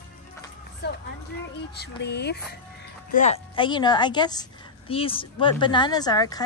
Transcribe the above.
So under each leaf, that, you know, I guess these, what bananas are,